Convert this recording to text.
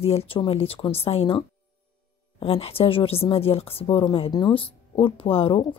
ديال الثومه اللي تكون صاينه. غنحتاجو رزمه ديال القزبور ومعدنوس وال poireau.